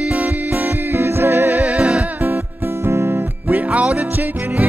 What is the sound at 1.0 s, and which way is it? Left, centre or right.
Music, right.